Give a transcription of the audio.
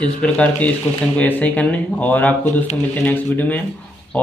इस प्रकार के इस क्वेश्चन को ऐसा ही करना है। और आपको दोस्तों मिलते हैं नेक्स्ट वीडियो में।